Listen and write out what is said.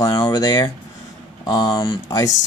Over there. I